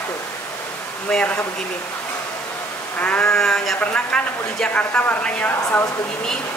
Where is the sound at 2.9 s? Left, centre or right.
Centre.